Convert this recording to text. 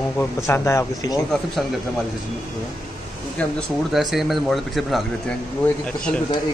को पसंद आया आपकी स्टिचिंग? बहुत काफ़ी पसंद करते हैं हमारी स्टिचिंग, क्योंकि हम जो सूट है same as model picture बना के देते हैं। जो एक पसंद होता है।